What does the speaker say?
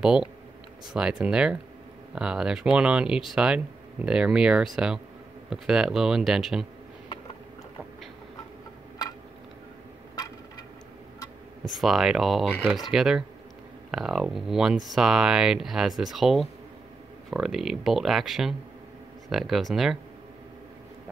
Bolt slides in there. There's one on each side. They're mirror, so look for that little indentation. The slide all goes together. One side has this hole for the bolt action, so that goes in there.